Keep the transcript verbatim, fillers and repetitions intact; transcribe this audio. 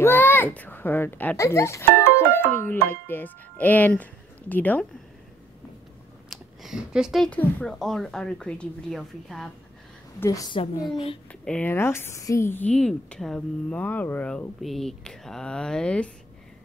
What? It's heard at this. Hopefully you like this, and you don't, just stay tuned for all the other crazy videos we have this summer. And I'll see you tomorrow because.